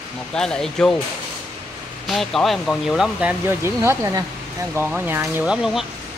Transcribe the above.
Một cái là Echo. Mấy cỏ em còn nhiều lắm, tại em chưa chuyển hết nha nha. Em còn ở nhà nhiều lắm luôn á.